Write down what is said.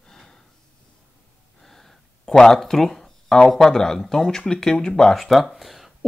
4 ao quadrado. Então, eu multipliquei o de baixo, tá?